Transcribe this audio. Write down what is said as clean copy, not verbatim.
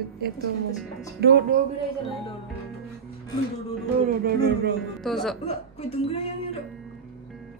やと思う。ローぐらいじゃない？ローローローローロー。どうぞ。うわ、これどんぐらいやるやろ。